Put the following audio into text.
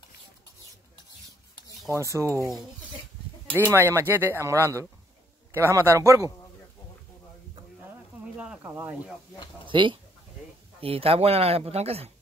Con su lima y el machete amolándolo. ¿Qué vas a matar? ¿Un puerco? La comida a caballo. ¿Sí? ¿Y está buena la potanca esa?